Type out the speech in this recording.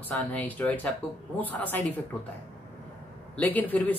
नुकसान है, स्टेरॉइड से आपको बहुत सारा साइड इफेक्ट होता है, लेकिन फिर भी।